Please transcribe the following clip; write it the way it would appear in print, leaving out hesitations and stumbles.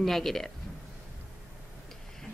Negative.